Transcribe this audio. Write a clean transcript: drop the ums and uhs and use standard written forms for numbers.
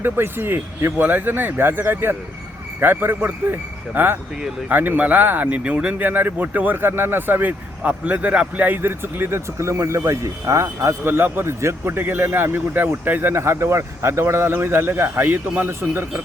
कुठे पैसे? हे बोलायचं नाही, भ्यायचं काय त्यात? काय फरक पडतोय? हा, आणि मला आणि निवडून देणारी बोटं वर करणार नसावेत. आपलं जर आपली आई जरी चुकली तर चुकलं म्हटलं पाहिजे. हा, आज कोल्हापूर जग कुठे गेलं नाही, आम्ही कुठे आहे? उठायचं आणि हातवाड हातवाडा झालं म्हणजे झालं का? हाही तुम्हाला सुंदर.